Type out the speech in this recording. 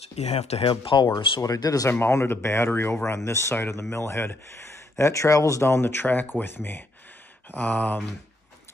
You have to have power. So what I did is I mounted a battery over on this side of the mill head. That travels down the track with me.